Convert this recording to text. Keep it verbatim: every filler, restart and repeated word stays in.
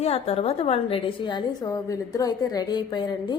ఆ తర్వాత వాళ్ళని రెడీ చేయాలి. సో వీళ్ళిద్దరూ అయితే రెడీ అయిపోయారండి.